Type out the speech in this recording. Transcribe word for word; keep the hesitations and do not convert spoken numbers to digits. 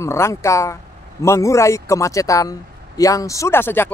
Rangka mengurai kemacetan yang sudah sejak